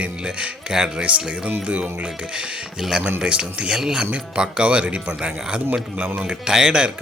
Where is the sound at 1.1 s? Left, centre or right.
Right.